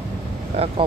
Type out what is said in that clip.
Có.